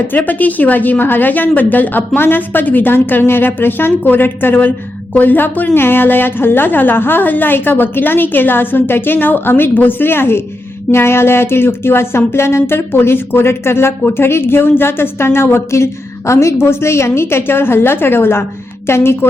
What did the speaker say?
छत्रपती शिवाजी महाराजांबद्दल अपमानास्पद विधान करणाऱ्या प्रशांत कोरटकरवर कोल्हापूर न्यायालयात हल्ला झाला. हा हल्ला एका वकिलाने केला असून त्याचे नाव अमित भोसले आहे. न्यायालयातील युक्तिवाद संपल्यानंतर पोलीस कोरटकरला कोठडीत घेऊन जात असताना वकील अमित भोसले यांनी त्याच्यावर हल्ला चढवला. त्यांनी.